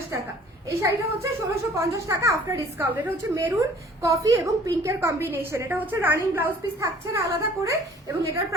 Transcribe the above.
টাকা। এই শাড়িটা হচ্ছে 1650 টাকা আফটার ডিসকাউন্ট। এটা হচ্ছে মেরুন, কফি এবং পিঙ্কের কম্বিনেশন। এটা হচ্ছে running blouse piece থাকছে না আলাদা করে এবং এটার।